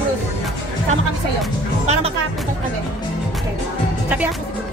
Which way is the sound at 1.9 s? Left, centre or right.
Right.